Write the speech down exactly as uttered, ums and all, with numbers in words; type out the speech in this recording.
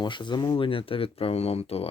Ваше замовлення та відправимо вам товар.